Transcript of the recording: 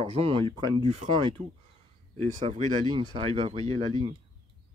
Ils prennent du frein et tout. Et ça vrille la ligne, ça arrive à vriller la ligne.